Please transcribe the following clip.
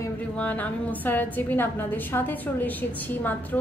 Everyone, আমি মুসাররাত জাবিন আপনাদের সাথে চলে এসেছি মাত্র।